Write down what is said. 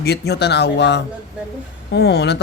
Git nyo tanawa. Unod na no. Oo,